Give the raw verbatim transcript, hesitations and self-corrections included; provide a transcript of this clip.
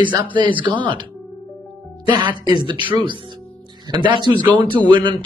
Is up there is God. That is the truth. And that's who's going to win on